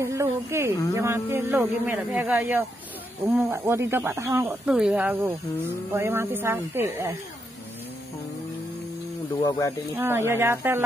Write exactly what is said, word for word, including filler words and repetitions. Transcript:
Lu ki, dia mati lu ki mek tak kira ya. Umur dua tiga empat tahun kok tu ya aku. Hmm. Buat dia mati sakit eh. Hmm, dua beradik ni. Ha, ya jatuh.